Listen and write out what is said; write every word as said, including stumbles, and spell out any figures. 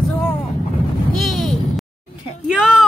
Yo!